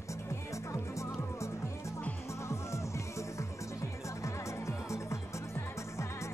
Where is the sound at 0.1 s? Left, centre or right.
Left.